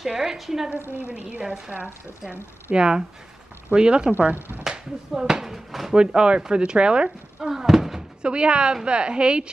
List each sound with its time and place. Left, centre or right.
0.1 s speech: centre
2.7 s speech: right; by 5.9 s centre
5.9 s speech: right
7.5 s thunk: centre
8.2 s speech: right